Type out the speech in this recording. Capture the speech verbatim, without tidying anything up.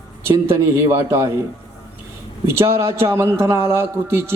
चिंतने ही वाट आहे. विचाराच्या मंथनाला कृतीची.